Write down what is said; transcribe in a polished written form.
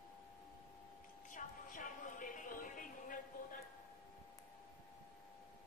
Chào mừng đến với Bình Nguyên Vô Tận.